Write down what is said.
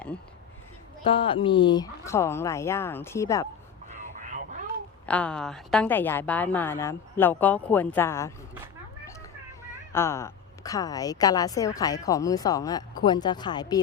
ก็มีของหลายอย่างที่แบบ ตั้งแต่ย้ายบ้านมานะ เราก็ควรจะ ขาย garage sale ขายของมือสองอะ่ะควรจะขายปี